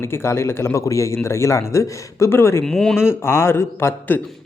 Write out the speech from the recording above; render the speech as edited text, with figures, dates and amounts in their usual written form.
மணிக்கு காலையில் கிளம்பக்கூடிய இந்த ரயிலானது பிப்ரவரி 3, 6, 10.